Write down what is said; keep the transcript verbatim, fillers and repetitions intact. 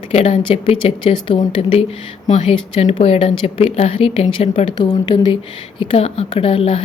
బతికాడా అని చెప్పి చెక్ చేస్తూ ఉంటుంది. మహేష్ చనిపోయాడని చెప్పి లహరి టెన్షన్ పడుతూ ఉంటుంది. ఇక అక్కడ లహరి.